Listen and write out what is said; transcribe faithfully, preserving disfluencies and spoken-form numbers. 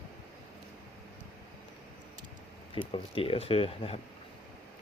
ผิดปกติก็คือนะครับ